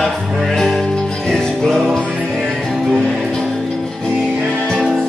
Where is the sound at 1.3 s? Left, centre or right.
Centre.